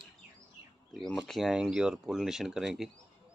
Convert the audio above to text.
तो ये मक्खियाँ आएंगी और पोलिनेशन करेंगी।